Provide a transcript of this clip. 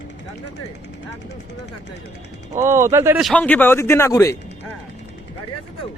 ও তাহলে তো এটা সংক্ষেপ হয়, ওদিক দিয়ে না ঘুরে। গাড়ি আছে তো?